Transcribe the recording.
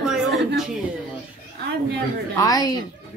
My own chin. I've never done.